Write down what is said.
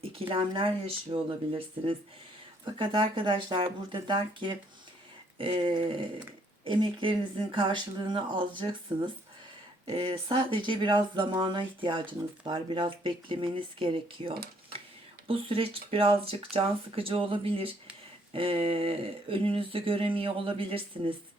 İkilemler yaşıyor olabilirsiniz. Fakat arkadaşlar burada der ki emeklerinizin karşılığını alacaksınız. Sadece biraz zamana ihtiyacınız var. Biraz beklemeniz gerekiyor. Bu süreç birazcık can sıkıcı olabilir. Önünüzü göremiyor olabilirsiniz.